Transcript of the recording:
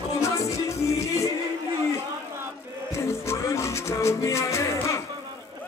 Umaskini moyoni nitaumia.